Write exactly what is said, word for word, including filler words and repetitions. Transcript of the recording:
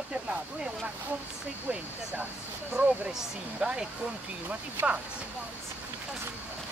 Alternato è una conseguenza progressiva e continua di balzi.